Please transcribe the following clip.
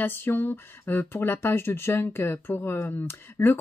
Pour la page de Junk, pour le